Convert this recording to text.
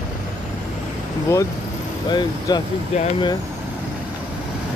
बहुत भाई traffic jam है।